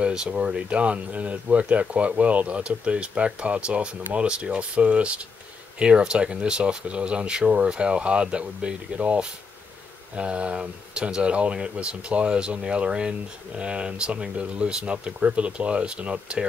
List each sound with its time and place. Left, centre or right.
0.0 s speech: centre